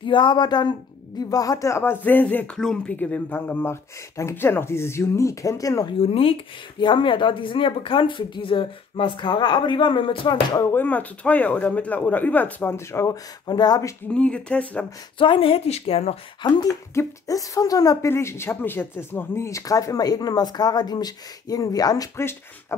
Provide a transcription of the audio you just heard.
Die war aber dann, hatte aber sehr, sehr klumpige Wimpern gemacht. Dann gibt es ja noch dieses Younique. Kennt ihr noch Younique? Die haben ja da, die sind ja bekannt für diese Mascara, aber die waren mir mit 20 Euro immer zu teuer oder mittlerweile oder über 20 Euro. Von daher habe ich die nie getestet. Aber so eine hätte ich gern noch. Haben die, gibt es von so einer billig, ich habe mich jetzt noch nie, ich greife immer irgendeine Mascara, die mich irgendwie anspricht.